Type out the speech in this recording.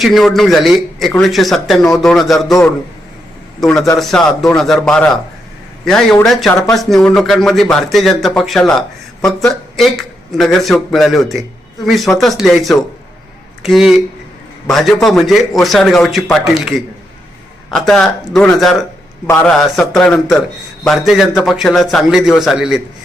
ची निवडणूक झाली 1997, 2002, 2007, 2012 या एवढ्या 4-5 निवडणुकांमध्ये भारतीय जनता पक्षाला फक्त एक नगरसेवक मिळाले होते. मी स्वतःच लिहायचो की भाजप म्हणजे ओसाडगावची पाटीलकी. आता 2012-17 नंतर भारतीय जनता पक्षाला चांगले दिवस आलेले आहेत.